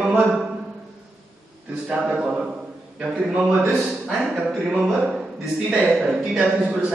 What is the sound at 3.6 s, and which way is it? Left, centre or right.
Speech, right.